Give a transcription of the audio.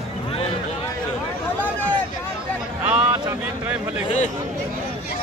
अच्छा, अभी टाइम होलै।